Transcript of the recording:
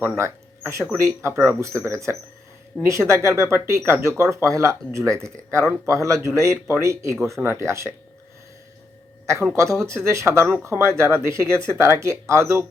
নয়। আশা করি আপনারা বুঝতে পেরেছেন। নিষেধাজ্ঞার ব্যাপারটি কার্যকর 1 জুলাই থেকে, কারণ 1 জুলাইয়ের পরেই এই ঘোষণাটি আসে। এখন কথা হচ্ছে যে সাধারণ ক্ষমায় যারা দেশে গেছে তারা কি আদৌ